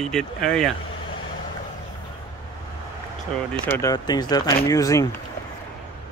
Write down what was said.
Shaded area. So these are the things that I'm using.